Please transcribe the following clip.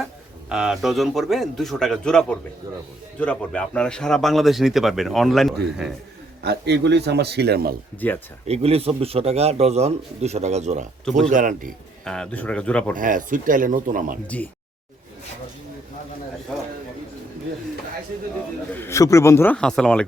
Dozen পড়বে 200 টাকা, জোড়া পড়বে, জোড়া পড়বে। আপনারা সারা বাংলাদেশে নিতে পারবেন অনলাইন। হ্যাঁ। আর এগুলি হচ্ছে আমার শিলের মাল। জি আচ্ছা। এগুলি 2400 টাকা ডজন, 200 টাকা জোড়া, ফুল গ্যারান্টি। 200 টাকা জোড়া পড়বে। হ্যাঁ, সুইটটা এলে নতুন আমার। জি। সুপ্রিয় বন্ধুরা, আসসালামু আলাইকুম।